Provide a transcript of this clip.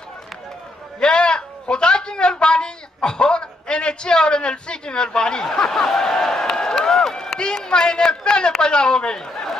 ये खुदा की मेहरबानी और NHA और NLC की मेहरबानी। 3 महीने पहले पैदा हो गई।